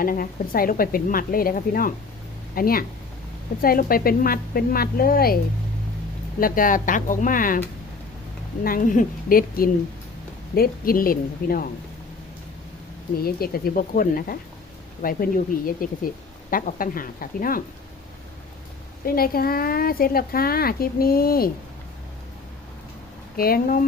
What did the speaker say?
นะคะเพิ่นใส่ลงไปเป็นมัดเลยนะคะพี่น้อง อันเนี้ยเพิ่นใส่ลงไปเป็นมัดเป็นมัดเลย แล้วก็ตักออกมา นั่ง เด็ดกิน เด็ดกินเล่นค่ะพี่น้อง นี่ยายเจกสิบ่คนนะคะ ไว้เพิ่นอยู่พี่ยายเจกสิตักออกตั้งหากค่ะพี่น้อง เป็นไงคะเสร็จแล้วค่ะคลิปนี้ แกงหน่อ